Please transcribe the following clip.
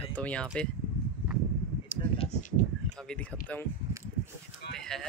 तो यहाँ पे अभी दिखाता हूँ, यहाँ पे है।